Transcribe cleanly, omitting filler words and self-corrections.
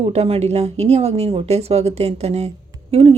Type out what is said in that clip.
ಊಟ ಮಾಡಿಲ್ಲ, ಇನ್ಯಾವಾಗ ನಿನ್ಗೆ ಹೊಟ್ಟೆ ಹಸುವಾಗುತ್ತೆ ಅಂತಾನೆ. ಇವನಿಗೆ.